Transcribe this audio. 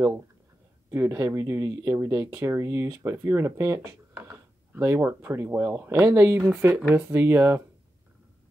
Real good heavy duty everyday carry use, but if you're in a pinch, they work pretty well. And they even fit with the